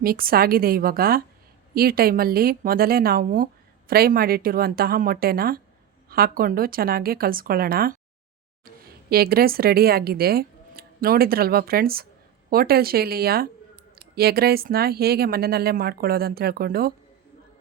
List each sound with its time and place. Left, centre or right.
0.0 s speech: right
9.0 s speech: right